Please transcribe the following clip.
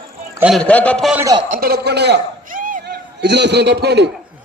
కానీ తప్పుకోవాలిగా, అంత తప్పుకోండి అయ్యా, విజిలేషన్ తప్పుకోండి.